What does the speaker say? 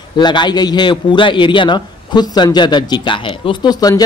लगाई गई है। पूरा एरिया ना खुद संजय दत्त जी का है। दोस्तों संजय